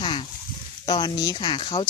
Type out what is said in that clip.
ค่ะ ตอนนี้ค่ะเขา